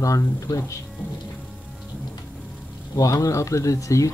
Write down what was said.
On Twitch. Well, I'm gonna upload it to YouTube.